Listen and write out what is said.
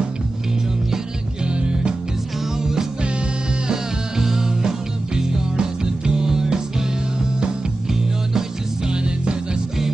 Drunk in a gutter is how it was found. On a police car as the door slammed. No noise, just silence as I scream.